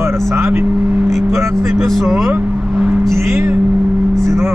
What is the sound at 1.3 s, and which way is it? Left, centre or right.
Speech, right.